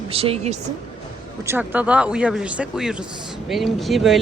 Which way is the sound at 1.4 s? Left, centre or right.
Centre.